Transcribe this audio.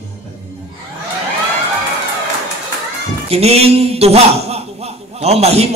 Kining duha, no, mahimo.